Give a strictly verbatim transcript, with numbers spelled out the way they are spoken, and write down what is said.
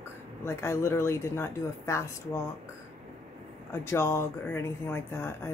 Like, I literally did not do a fast walk, a jog, or anything like that. I